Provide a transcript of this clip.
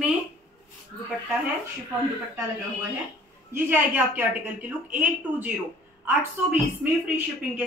में दुपट्टा है, शिफॉन दुपट्टा लगा हुआ है। ये जाएगी आपके आर्टिकल की लुक 820, 820 में फ्री शिपिंग के।